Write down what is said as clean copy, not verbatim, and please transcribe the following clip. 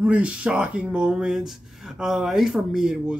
Really shocking moments. At least for me, it was.